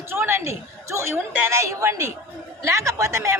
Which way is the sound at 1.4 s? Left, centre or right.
Right.